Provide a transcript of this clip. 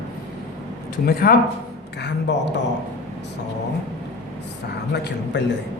ถูกไหมครับ การบอกต่อ 2 3 แล้วเขียนลงไปเลย